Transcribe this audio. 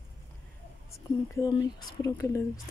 Es como quedó, amigos. Espero que les guste.